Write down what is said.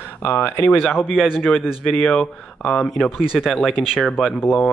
Anyways, I hope you guys enjoyed this video. You know, please hit that like and share button below.